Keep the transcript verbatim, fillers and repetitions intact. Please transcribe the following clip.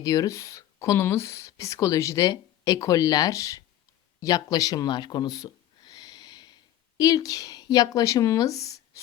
Ediyoruz. Konumuz psikolojide ekoller, yaklaşımlar konusu. İlk yaklaşımımız.